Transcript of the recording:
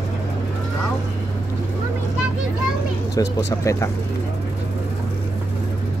Su esposa Peta.